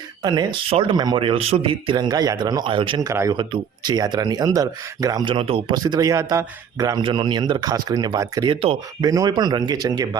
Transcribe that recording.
અને salt memorial સુધી તિરંગા યાત્રાનું આયોજન કરાયું હતું, જે યાત્રાની અંદર ગ્રામજનો તો ઉપસ્થિત રહ્યા હતા. ગ્રામજનોની અંદર ખાસ કરીને વાત કરીએ તો બહેનોએ પણ રંગે ચંગે.